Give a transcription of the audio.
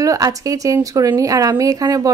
আজকেই চেঞ্জ করে নিই। আর আমি এখানে।